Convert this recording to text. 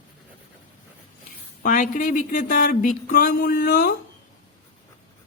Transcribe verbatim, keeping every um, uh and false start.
পাইকারি বিক্রেতার বিক্রয় মূল্য।